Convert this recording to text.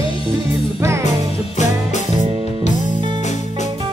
Please back to back.